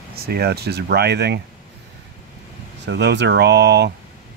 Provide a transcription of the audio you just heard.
See how it's just writhing? So those are all